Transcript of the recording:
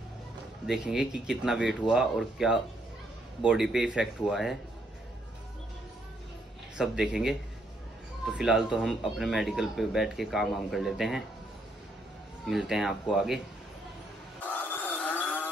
देखेंगे कि कितना वेट हुआ और क्या बॉडी पे इफेक्ट हुआ है, सब देखेंगे। तो फिलहाल तो हम अपने मेडिकल पे बैठ के काम वाम कर लेते हैं, मिलते हैं आपको आगे।